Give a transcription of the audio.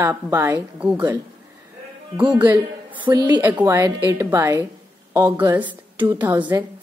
Up by Google. Google fully acquired it by August 2000.